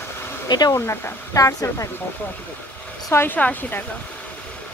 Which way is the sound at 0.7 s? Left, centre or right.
Left.